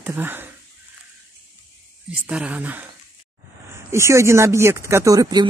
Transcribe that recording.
Этого ресторана. Еще один объект, который привлек.